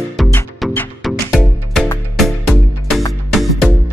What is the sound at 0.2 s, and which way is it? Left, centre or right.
Music, centre.